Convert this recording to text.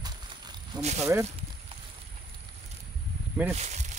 Vamos a ver. Miren.